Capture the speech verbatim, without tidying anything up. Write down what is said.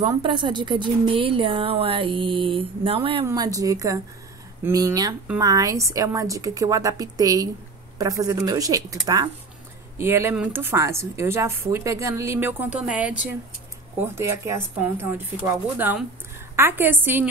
Vamos pra essa dica de milhão aí. Não é uma dica minha, mas é uma dica que eu adaptei pra fazer do meu jeito, tá? E ela é muito fácil. Eu já fui pegando ali meu cotonete, cortei aqui as pontas onde ficou o algodão, aqueci em